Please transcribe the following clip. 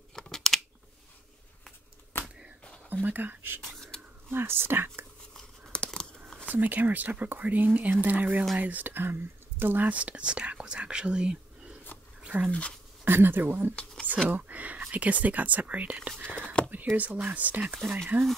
Oh my gosh, last stack. So my camera stopped recording, and then I realized the last stack was actually from another one. So I guess they got separated. But here's the last stack that I had.